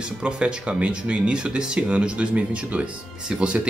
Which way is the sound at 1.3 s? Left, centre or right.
Right.